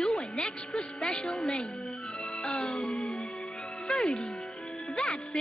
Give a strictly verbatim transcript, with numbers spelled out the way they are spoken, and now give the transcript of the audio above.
You an extra special name. Um, Ferdy. That's